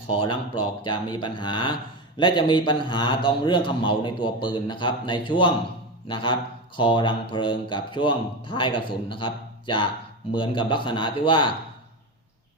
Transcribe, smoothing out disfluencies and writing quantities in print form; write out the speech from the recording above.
ขอรังปลอกจะมีปัญหา และจะมีปัญหาตรงเรื่องเขม่าในตัวปืนนะครับ ในช่วงนะครับ คอรังเพลิงกับช่วงท้ายกระสุนนะครับ จะเหมือนกับลักษณะที่ว่า